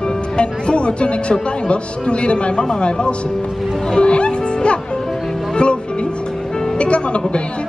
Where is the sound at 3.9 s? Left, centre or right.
Left.